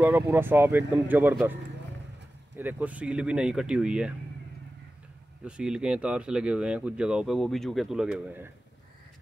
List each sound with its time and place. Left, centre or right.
0.0 s speech: centre
2.5 s speech: centre
5.4 s speech: centre